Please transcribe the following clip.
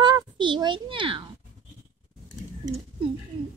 Coffee right now.